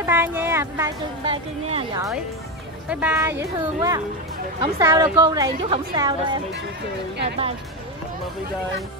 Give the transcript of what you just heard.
Bye bye nha, bye bye cưng, bye cưng nha, giỏi. Bye bye, dễ thương quá. Không sao đâu cô này, chú không sao đâu em. Bye bye. Lovely day.